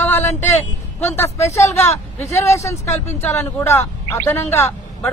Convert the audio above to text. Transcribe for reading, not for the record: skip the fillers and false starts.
కావాలంటే కొంత స్పెషల్ గా రిజర్వేషన్స్ కల్పించాలని కూడా అదనంగా.